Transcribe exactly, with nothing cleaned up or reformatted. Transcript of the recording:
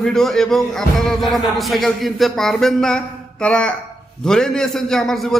Video. এবং আপনারা যারা মোটরসাইকেল কিনতে পারবেন না, তারা ধরে নিয়েছেন যে আমার জীবন।